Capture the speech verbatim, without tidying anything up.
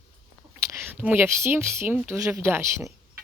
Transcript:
Тому я всім-всім дуже вдячний.